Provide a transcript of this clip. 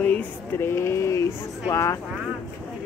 2, 3, 4.